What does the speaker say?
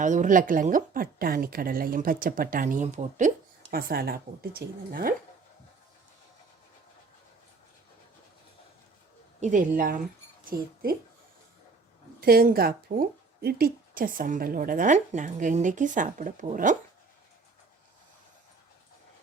உருளைக்கிழங்கும் பட்டாணி கடலையும் பச்சை பட்டாணியும் போட்டு மசாலா போட்டு செய்தேன். இதெல்லாம் சேர்த்து தேங்காய் பூ இடித்த சம்பலோடு தான் நாங்கள் இன்றைக்கி சாப்பிட போகிறோம்.